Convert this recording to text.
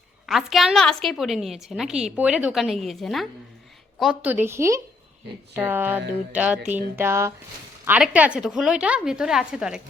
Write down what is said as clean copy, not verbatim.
আজকে আনলো, আজকেই পরে নিয়েছে নাকি? পরে দোকানে গিয়েছে না? কত দেখি, একটা, দুইটা, তিনটা, আরেকটা আছে তো, খোলো, এটা ভেতরে আছে তো আরেকটা।